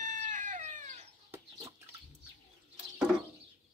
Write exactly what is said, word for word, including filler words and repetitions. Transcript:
(no speech)